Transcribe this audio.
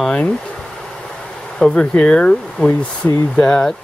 Over here we see that